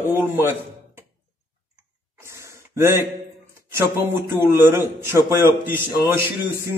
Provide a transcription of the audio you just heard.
Olmaz. Ve çapa motorları çapa yaptığı için aşırı ısınma.